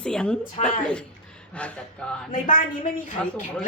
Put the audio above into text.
สียง ใช่ แป๊บนึง พอจัดก่อน ในบ้านนี้ไม่มีใครแข็ง